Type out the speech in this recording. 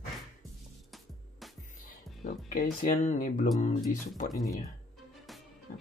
Location ini belum disupport ini ya.